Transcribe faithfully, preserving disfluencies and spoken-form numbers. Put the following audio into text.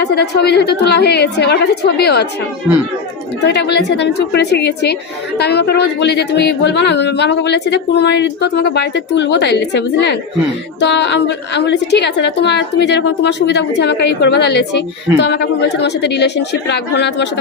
সেটা ছবি যেহেতু তোলা হয়ে গেছে, ওর কাছে ছবিও আছে। হুম। তো এটা বলেছে, তো আমি চুপ করে গেছি। তো আমি ওকে রোজ বলি যে তুমি বলবো না, আমাকে বলেছে যে কুরবানির ঈদ পর তোমাকে বাড়িতে তুলবো তাই বলেছে, বুঝলেন? তো আমি বল- আমি বলেছি ঠিক আছে, তা তোমার তুমি যেরকম তোমার সুবিধা বুঝে আমাকে এই করবা তাহলেছি। তো আমাকে এখন বলছে তোমার সাথে রিলেশনশিপ রাখবো না, তোমার সাথে।